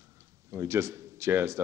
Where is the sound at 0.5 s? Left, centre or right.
Right.